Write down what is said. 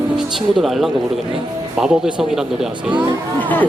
혹시 친구들 알란가 모르겠네. 마법의 성이란 노래 아세요?